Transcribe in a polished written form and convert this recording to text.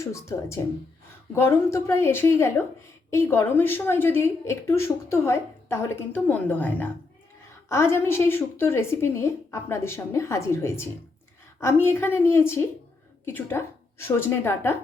সুস্থ আছেন। গরম তো প্রায় এসেই গেল। এই গরমের সময় যদি একটু শুক্তো হয় তাহলে কিন্তু মন্দ হয় না। আজ আমি সেই শুক্তোর রেসিপি নিয়ে আপনাদের সামনে হাজির হয়েছি। আমি এখানে নিয়েছি কিছুটা সজনে ডাঁটা।